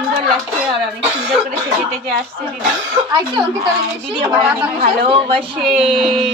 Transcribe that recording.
সুন্দর লাগছে আর অনেক সুন্দর করে সেজে টেজে আসছে দিদি। দিদি আমার অনেক ভালোবাসে।